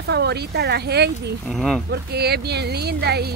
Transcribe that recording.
Favorita la Heidi, porque es bien linda y